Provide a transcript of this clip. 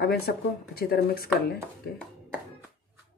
अब इन सबको अच्छी तरह मिक्स कर लें।